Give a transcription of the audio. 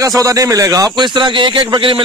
का सौदा नहीं मिलेगा आपको, इस तरह की एक एक बकरी।